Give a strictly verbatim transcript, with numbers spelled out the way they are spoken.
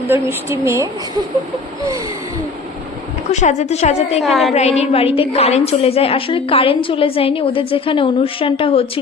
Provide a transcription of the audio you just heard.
সুন্দর মিষ্টি মেয়ে। দেখো, সাজাতে সাজাতে এখানে ব্রাইডের বাড়িতে কারেন্ট চলে যায়। আসলে কারেন্ট চলে যায়নি, ওদের যেখানে অনুষ্ঠানটা হচ্ছিল।